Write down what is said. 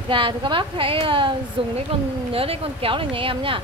Gà thì các bác hãy dùng cái con, nhớ đấy con kéo này nhà em nhá.